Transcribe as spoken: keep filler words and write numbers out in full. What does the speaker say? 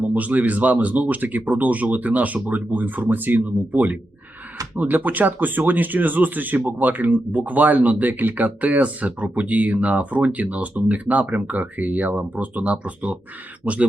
Можливість з вами знову ж таки продовжувати нашу боротьбу в інформаційному полі. Ну, для початку сьогоднішньої зустрічі буквально, буквально декілька тез про події на фронті, на основних напрямках. І я вам просто-напросто, можливо,